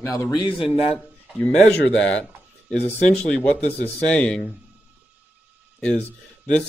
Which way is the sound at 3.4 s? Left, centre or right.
Left.